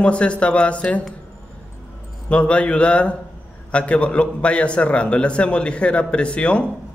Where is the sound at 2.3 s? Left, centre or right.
Centre.